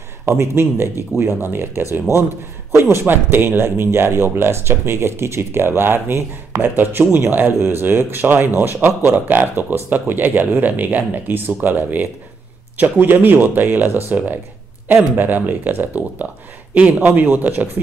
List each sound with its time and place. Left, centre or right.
0.3 s speech: right